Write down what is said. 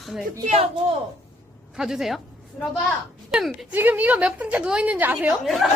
네. 큐티하고 가주세요. 들어봐. 지금 이거 몇 분째 누워있는지 아세요?